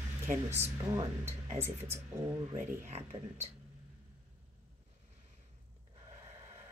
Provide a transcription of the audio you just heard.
can respond as if it's already happened.